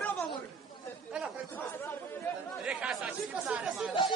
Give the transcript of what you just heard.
Ρε χάσα.